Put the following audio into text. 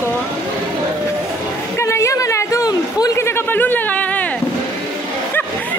कन्हैया बनाए तुम, फूल की जगह बलून लगाया है।